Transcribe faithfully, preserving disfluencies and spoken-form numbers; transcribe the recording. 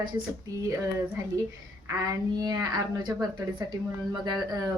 अशी सुट्टी अ, झाली आणि अर्णवच्या बर्थडेसाठी म्हणून मग अ,